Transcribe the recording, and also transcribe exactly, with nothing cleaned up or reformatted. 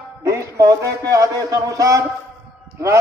धीश महोदय के आदेश अनुसार।